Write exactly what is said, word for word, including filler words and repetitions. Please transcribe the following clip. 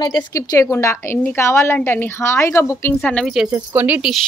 అయితే స్కిప్ చేయకుండా ఎన్ని కావాలంటే అన్ని హాయిగా బుకింగ్స్ అన్నవి చేసేసుకోండి. టిష్యూ.